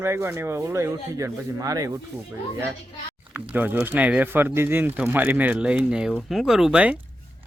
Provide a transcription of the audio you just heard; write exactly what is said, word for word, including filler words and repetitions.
વાગ્યો ને એવો ઓલો ઉઠી ગયો ને પછી મારે ઉઠવું પડ્યું યાર. જો જોશનાએ વેફર દીધી ને તો મારી મેરે લઈને આવ્યો. શું કરું ભાઈ?